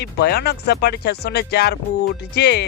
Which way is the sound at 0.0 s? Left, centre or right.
Left.